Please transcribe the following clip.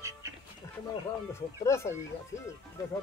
Es que me agarraron de sorpresa y así.